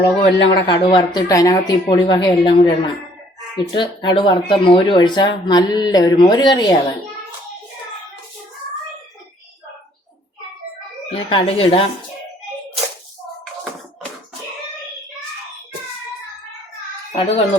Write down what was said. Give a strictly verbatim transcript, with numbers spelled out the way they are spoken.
മുളകും എല്ലാം കൂടെ കടുക് വറുത്തിട്ട് അതിനകത്ത് ഈ പൊടി വകയെല്ലാം കൂടെ ഇടണം. ഇട്ട് കടുക് വറുത്ത മോര് ഒഴിച്ചാൽ നല്ല ഒരു മോര് കറിയാണ്. ഇനി കടുകിടാം. കടുകൊന്ന്.